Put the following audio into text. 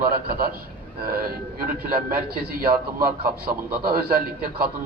Kadar yürütülen merkezi yardımlar kapsamında da özellikle kadın.